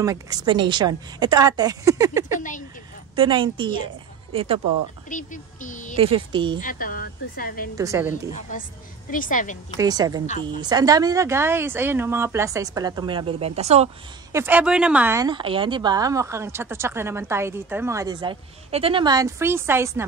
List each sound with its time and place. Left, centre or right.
0.0 s a woman's voice: centre
5.1 s speech: left
5.9 s a woman's voice: centre
6.6 s speech: left
7.7 s a woman's voice: centre
8.4 s speech: left
9.8 s a woman's voice: centre
14.3 s a woman's voice: centre